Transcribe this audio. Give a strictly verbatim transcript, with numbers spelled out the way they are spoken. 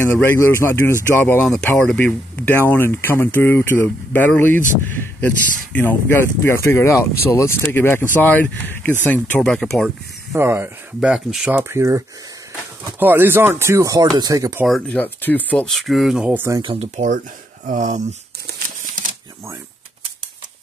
And the regulator's not doing its job allowing the power to be down and coming through to the battery leads. It's, you know, we gotta, we gotta figure it out. So let's take it back inside, get this thing tore back apart. All right, back in the shop here. All right, these aren't too hard to take apart. You got two Phillips screws and the whole thing comes apart. Um, get my